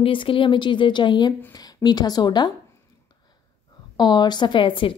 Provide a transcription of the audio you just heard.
इसके लिए हमें चीज़ें चाहिए मीठा सोडा और सफ़ेद सिरका।